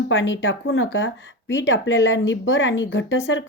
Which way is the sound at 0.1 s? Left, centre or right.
Left.